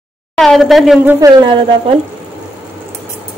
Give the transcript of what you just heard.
अर्धा लिंबू पिळणार आहोत आपण.